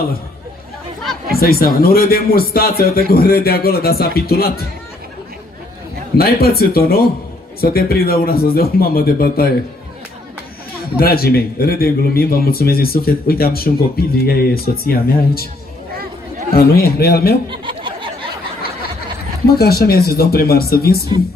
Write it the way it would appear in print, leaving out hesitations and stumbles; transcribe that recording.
Stai seama, nu râde mustață, uite cum râde acolo, dar s-a pitulat. N-ai pățit-o, nu? Să te prindă una, să-ți dea o mamă de bătaie. Dragii mei, râdem, glumim, vă mulțumesc din suflet. Uite, am și un copil, ea e soția mea aici. A, nu e? Nu e al meu? Mă, că așa mi-a zis domn primar, să vin să...